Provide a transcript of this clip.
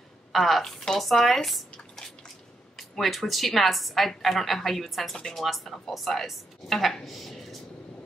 Full size, which with sheet masks, I don't know how you would send something less than a full size. Okay.